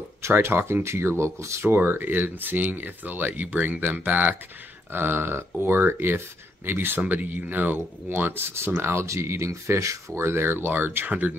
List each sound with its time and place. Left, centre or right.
0.2 s speech: right
4.9 s speech: right
9.0 s speech: right